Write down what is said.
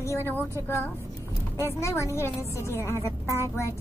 You an autograph? There's no one here in this city that has a bad word.